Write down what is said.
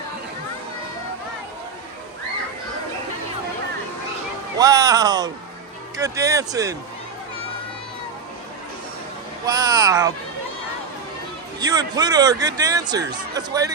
Wow, good dancing. Wow. You and Pluto are good dancers. That's way to